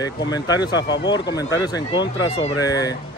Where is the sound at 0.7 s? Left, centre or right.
Left.